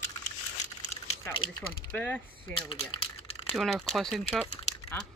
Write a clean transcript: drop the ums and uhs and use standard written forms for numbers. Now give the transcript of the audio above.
Start with this one first. Here we go. Do you want a close-in shot? Huh?